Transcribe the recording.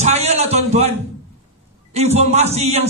Percayalah tuan-tuan, informasi yang